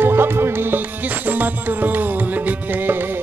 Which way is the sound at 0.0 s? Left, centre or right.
Right.